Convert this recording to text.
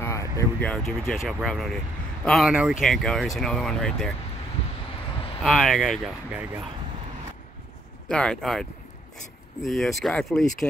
All right, there we go. Jimmy Jet Bravo. Oh, no, we can't go. There's another one right there. All right, I gotta go. I gotta go. All right, all right. The Sky Police came.